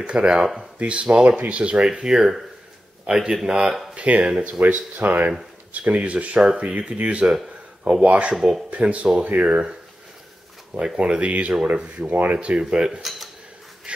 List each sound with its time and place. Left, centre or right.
0.0 s speech: right
3.9 s speech: right
8.4 s speech: centre
8.6 s speech: right
11.0 s speech: right
12.0 s speech: centre
13.9 s a sound: right